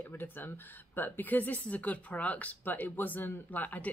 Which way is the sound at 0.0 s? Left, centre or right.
Left.